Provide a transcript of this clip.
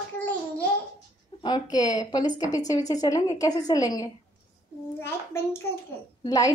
पकड़ेंगे। Okay, police के पीछे पीछे चलेंगे। कैसे चलेंगे? लाइट बंद करके। लाइट।